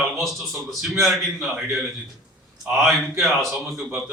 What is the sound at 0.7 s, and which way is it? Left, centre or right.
Speech, centre.